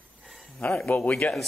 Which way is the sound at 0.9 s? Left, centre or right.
Left.